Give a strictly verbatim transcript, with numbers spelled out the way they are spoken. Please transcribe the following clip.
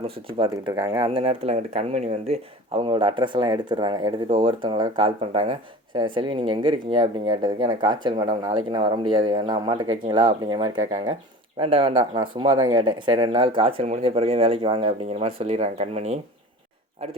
சுற்றி பார்த்துக்கிட்டு இருக்காங்க. அந்த நேரத்தில் வந்துட்டு கண்மணி வந்து அவங்களோட அட்ரஸ் எல்லாம் எடுத்துடுறாங்க. எடுத்துகிட்டு ஒவ்வொருத்தவங்களாக கால் பண்ணுறாங்க. செல்வி நீங்கள் எங்கே இருக்கீங்க அப்படின்னு கேட்டதுக்கு, எனக்கு காய்ச்சல் மேடம், நாளைக்கு நான் வர முடியாது, வேணா அம்மாட்ட கேட்கீங்களா அப்படிங்கிற மாதிரி கேட்காங்க. வேண்டாம் வேண்டாம், நான் சும்மா தான் கேட்டேன், சரி ரெண்டு நாள் காய்ச்சல் முடிஞ்ச பிறகு வேலைக்கு வாங்க அப்படிங்கிற மாதிரி சொல்லிடுறாங்க கண்மணி. அடுத்து.